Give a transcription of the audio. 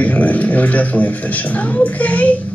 We're definitely official. Okay.